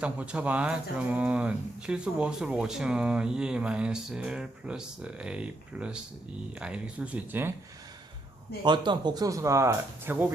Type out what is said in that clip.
일단 고쳐봐. 그러면 실수 허수로 고치면 2a-1 플러스 a 플러스 2i 이렇게 쓸 수 있지. 네. 어떤 복소수가 제곱이.